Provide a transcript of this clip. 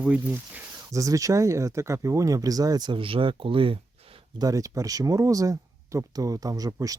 Видні. Зазвичай така півонія обрізається вже коли вдарять перші морози, тобто там вже почне.